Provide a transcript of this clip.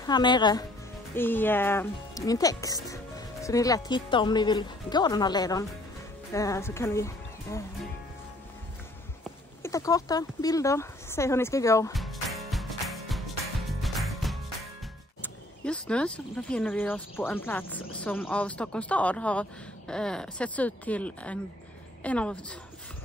Här nere i min text. Så ni är lätt hitta om ni vill gå den här leden. Så kan ni hitta karta, bilder, se hur ni ska gå. Just nu så befinner vi oss på en plats som av Stockholms stad har setts ut till en av